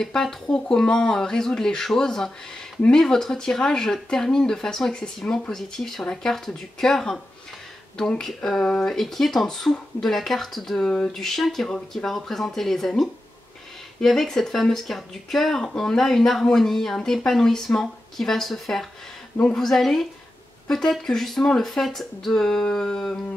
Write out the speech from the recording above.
Pas trop comment résoudre les choses, mais votre tirage termine de façon excessivement positive sur la carte du cœur, donc, et qui est en dessous de la carte du chien qui va représenter les amis. Et avec cette fameuse carte du cœur, on a une harmonie, un épanouissement qui va se faire. Donc vous allez, peut-être que justement le fait de